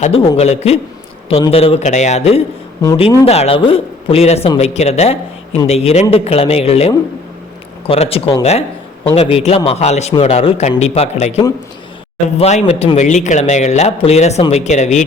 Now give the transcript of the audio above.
அது உங்களுக்கு தொந்தரவு கிடையாது. முடிந்த அளவு புளிரசம் வைக்கிறத இந்த 2 கிழமைகளையும் குறைச்சிக்கோங்க. உங்கள் வீட்டில் மகாலட்சுமியோட அருள் கண்டிப்பாக கிடைக்கும். செவ்வாய் மற்றும் வெள்ளிக்கிழமைகளில் புளிரசம் வைக்கிற.